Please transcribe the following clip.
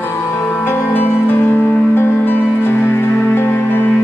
(no speech)